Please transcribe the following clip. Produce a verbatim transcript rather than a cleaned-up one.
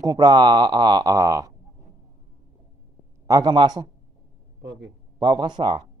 Comprar a, a, a argamassa. Pra quê? Pra passar.